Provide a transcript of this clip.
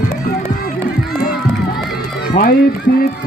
5-6.